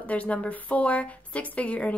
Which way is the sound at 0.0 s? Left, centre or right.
Left.